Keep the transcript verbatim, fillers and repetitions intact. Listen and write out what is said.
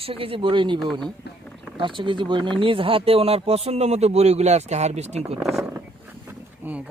পাঁচশো কেজি বড়ই নিবে উনি, পাঁচশো কেজি বড়ই নিবে। নিজ হাতে ওনার পছন্দ মতো বড়িগুলো আজকে হারভেস্টিং করতেছে। হুম।